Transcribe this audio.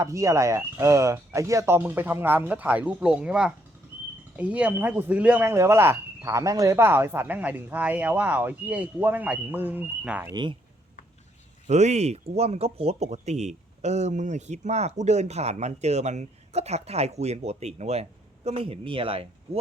พเหี้ยอะไรอ่ะเออไอ้เหี้ยตอนมึงไปทำงานมึงก็ถ่ายรูปลงใช่ป่ะ ไอ้เหี้ยมึงให้กูซื้อเรื่องแม่งเลยปะล่ะถามแม่งเลยเปล่าไอ้สัตว์แม่งหมายถึงใครเอาว่าไอ้เหี้ยกูว่าแม่งหมายถึงมึงไหน เฮ้ยกูว่ามันก็โพสต์ปกติเออมึงอะคิดมากกูเดินผ่านมันเจอมันก็ทักทายคุยกันปกตินะเว้ยก็ไม่เห็นมีอะไรกู